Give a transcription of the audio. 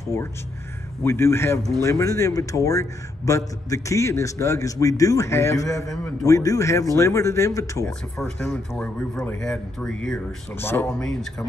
Sports. We do have limited inventory, but the key in this, Doug, is we do have inventory. We do have limited inventory. It's the first inventory we've really had in 3 years. So by all means, come.